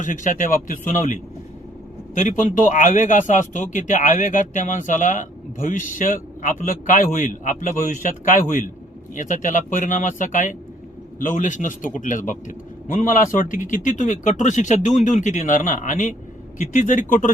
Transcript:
शिक्षा त्या बाबतीत सुनावली तरी पण तो आवेग असा असतो की त्या आवेगात त्या माणसाला भविष्य आपलं काय होईल, आपल्या भविष्यात काय होईल याचा त्याला परिणामाचा काय लवलेश नसतो कुठल्याच बाबतीत. म्हणून मला असं वाटतं की किती तुम्ही कठोर शिक्षा देऊन देऊन किती देणार ना, आणि किती जरी कठोर.